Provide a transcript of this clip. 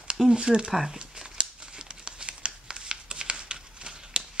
Into the pocket.